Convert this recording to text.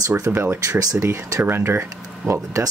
Worth of electricity to render, while the